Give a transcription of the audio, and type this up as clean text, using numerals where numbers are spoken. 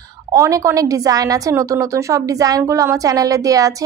অনেক অনেক ডিজাইন আছে, নতুন নতুন সব ডিজাইনগুলো আমার চ্যানেলে দেওয়া আছে।